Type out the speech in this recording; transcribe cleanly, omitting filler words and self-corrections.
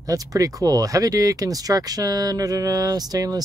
That's pretty cool. Heavy duty construction, stainless